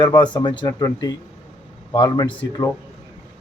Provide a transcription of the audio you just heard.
హైదరాబాద్ సంబంధించినటువంటి పార్లమెంట్ సీట్లో.